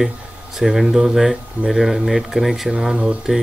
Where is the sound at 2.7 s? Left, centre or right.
Centre.